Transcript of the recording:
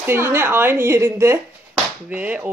İşte yine aynı yerinde ve.